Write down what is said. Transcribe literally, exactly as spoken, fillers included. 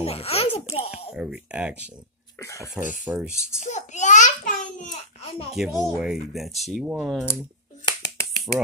Her reaction of her first giveaway that she won from.